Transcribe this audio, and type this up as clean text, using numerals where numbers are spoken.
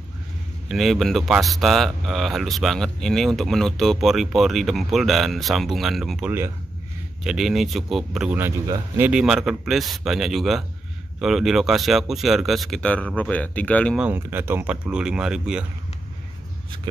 Ini bentuk pasta halus banget. Ini untuk menutup pori-pori dempul dan sambungan dempul ya. Jadi ini cukup berguna juga. Ini di marketplace banyak juga. Kalau di lokasi aku sih harga sekitar berapa ya? 35 mungkin atau 45.000 ya.